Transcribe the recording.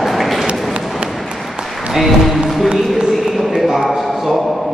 And to lead the singing of the Bach song,